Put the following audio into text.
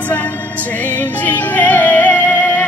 Changing.